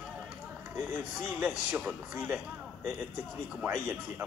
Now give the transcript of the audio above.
في له شغل وفي له تكنيك معين في.